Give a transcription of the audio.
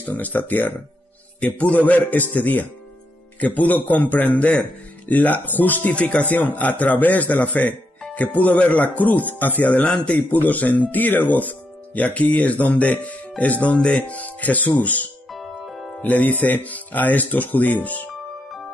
En esta tierra, que pudo ver este día, que pudo comprender la justificación a través de la fe, que pudo ver la cruz hacia adelante y pudo sentir el gozo. Y aquí es donde Jesús le dice a estos judíos: